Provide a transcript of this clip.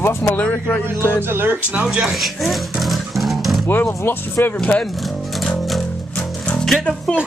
Lost my lyric writing pen. Loads of lyrics now, Jack. Worm, I've lost your favourite pen. Get the fuck.